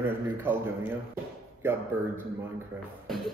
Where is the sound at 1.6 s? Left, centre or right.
Centre.